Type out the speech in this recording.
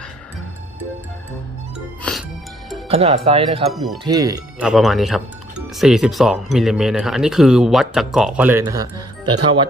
ขนาดไซส์นะครับอยู่ที่ประมาณนี้ครับ 42 มิลลิเมตรนะครับอันนี้คือวัดจากเกาะเขาเลยนะฮะแต่ถ้าวัด